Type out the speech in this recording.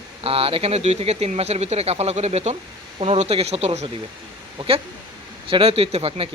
আর এখানে 2 থেকে 3 মাসের ভিতরে কাফালা করে বেতন 1500 থেকে 1700 দিবে। ওকে, সেটাই তো ইত্তেফাক নাকি?